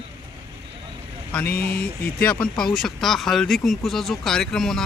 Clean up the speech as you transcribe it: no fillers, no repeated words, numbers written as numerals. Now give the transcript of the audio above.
आणि इथे आपण पाहू शकता हळदी कुंकूचा जो कार्यक्रम होणार.